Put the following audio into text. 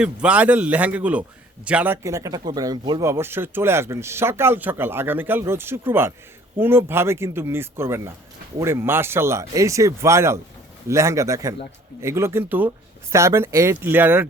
Bridal লেহেঙ্গাগুলো যারা কেনাকাটা করবেন, আমি বলবো অবশ্যই চলে আসবেন সকাল সকাল, আগামীকাল রোজ শুক্রবার, কোনোভাবে কিন্তু মিস করবেন না। ওরে মার্শাল্লাহ, এই সেই ভাইরাল লেহেঙ্গা দেখেন, এগুলো কিন্তু 7-8 লেয়ারের।